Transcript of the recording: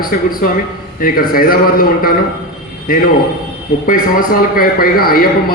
కృష్ణ గురుస్వామి. నేను ఇక్కడ సైదాబాద్లో ఉంటాను. నేను 30 సంవత్సరాలకు పైగా అయ్యప్ప.